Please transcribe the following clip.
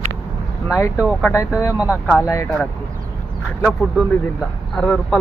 Night ఒకటైతే మన ఖాళీ అయ్యేటరకు. ఎట్లా ఫుడ్ ఉంది దీంట్లో 60 రూపాయలు.